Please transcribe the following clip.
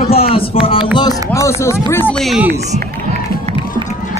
Applause for our Los Osos Grizzlies.